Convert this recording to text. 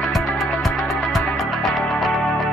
(no speech)